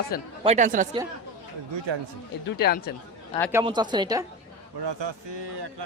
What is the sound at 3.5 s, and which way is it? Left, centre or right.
Speech, centre.